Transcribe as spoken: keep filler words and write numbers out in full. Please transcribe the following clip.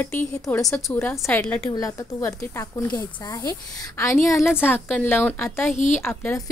हे थोडंसं चुरा साईडला ठेवला होता, तो वरती टाकून घ्यायचा आहे आणि याला झाकण लावून आता ही आपल्याला.